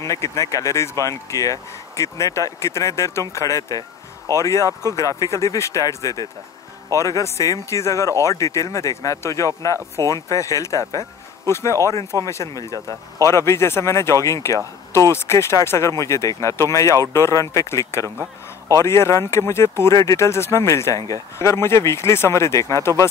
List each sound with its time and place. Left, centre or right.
0.0 s speech: left